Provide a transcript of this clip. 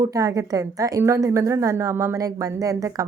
ಊಟ ಆಗುತ್ತೆ ಅಂತ. ಇನ್ನೊಂದು ಏನಂದರೆ, ನಾನು ಅಮ್ಮ ಮನೆಗೆ ಬಂದೆ ಅಂತ.